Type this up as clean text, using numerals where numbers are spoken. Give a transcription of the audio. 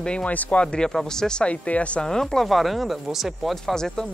Uma esquadria para você sair e ter essa ampla varanda, você pode fazer também.